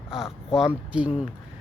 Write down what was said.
ความจริง